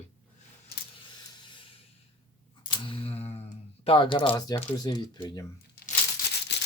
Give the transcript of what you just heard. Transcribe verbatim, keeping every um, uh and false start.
М, Так, гаразд, дякую за відповіді.